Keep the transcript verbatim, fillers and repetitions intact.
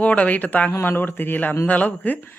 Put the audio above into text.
பூவோட வெயிட்டு தாங்குமான்னு கூட தெரியல. அந்த அளவுக்கு.